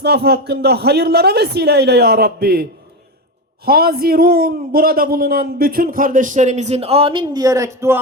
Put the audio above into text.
Esnaf hakkında hayırlara vesile eyle ya Rabbi. Hazirun burada bulunan bütün kardeşlerimizin amin diyerek dua.